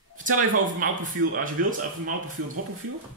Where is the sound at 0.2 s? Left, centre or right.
Right.